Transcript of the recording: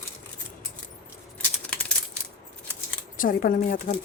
चारी पानं मी यात घालते.